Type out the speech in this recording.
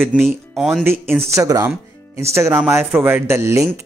With me on the Instagram. I have provided the link.